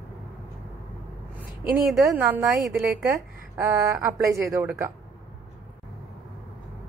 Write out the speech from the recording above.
ഇനി ഇത് നന്നായി ഇതിലേക്ക് അപ്ലൈ ചെയ്ത് കൊടുക്കാം.